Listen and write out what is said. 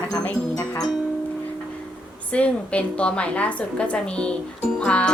นะคะไม่มีนะคะ ซึ่งเป็นตัวใหม่ล่าสุดก็จะมีความ